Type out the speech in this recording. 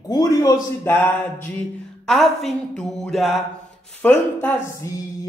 Curiosidade, aventura, fantasia.